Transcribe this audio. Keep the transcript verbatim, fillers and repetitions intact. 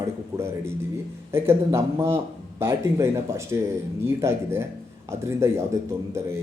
ಮಾಡೋಕ್ಕೂ ಕೂಡ ರೆಡಿ ಇದ್ದೀವಿ. ಯಾಕಂದರೆ ನಮ್ಮ ಬ್ಯಾಟಿಂಗ್ ಲೈನಪ್ ಅಷ್ಟೇ ನೀಟಾಗಿದೆ, ಅದರಿಂದ ಯಾವುದೇ ತೊಂದರೆ.